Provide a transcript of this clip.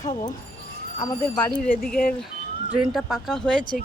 খাবো। আমাদের বাড়ির এদিকের ড্রেনটা পাকা হয়েছে।